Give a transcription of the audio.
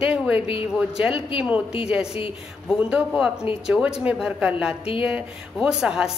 हुए भी वो जल की मोती जैसी बूंदों को अपनी चोंच में भर कर लाती है। वो साहसी।